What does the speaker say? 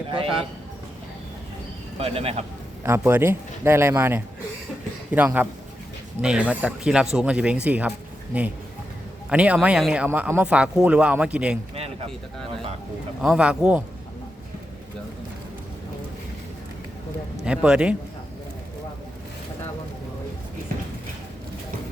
ครับ เปิดได้ไหมครับ เปิดดิ ได้อะไรมาเนี่ย พี่น้องครับ นี่มาจากที่รับสูงกันสิเบงซี่ครับ นี่ อันนี้เอามาอย่างนี้เอามาฝากคู่หรือว่าเอามากินเอง แม่นครับเอาฝากครูครับ เอามาฝากคู่ไหนเปิดดิ